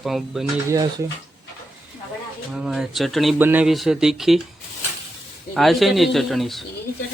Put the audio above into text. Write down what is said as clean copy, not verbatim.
પાઉં બની રહ્યા છે. આમાં ચટણી બનાવી છે તીખી. આ છે ની ચટણી છે.